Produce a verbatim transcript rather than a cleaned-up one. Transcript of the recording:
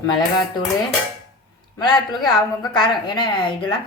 மிளகாத்தூள். மிளகாத்தூளுக்கு அவங்கவுங்க காரம், ஏன்னா இதெல்லாம்.